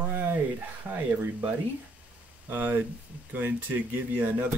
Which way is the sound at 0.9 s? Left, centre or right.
Right.